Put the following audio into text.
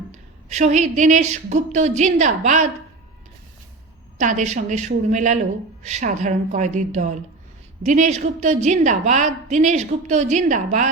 শহীদ দীনেশ গুপ্ত জিন্দাবাদ। তাদের সঙ্গে সুর মেলালো সাধারণ কয়েদির দল। দীনেশ গুপ্ত জিন্দাবাদ, দীনেশ গুপ্ত জিন্দাবাদ।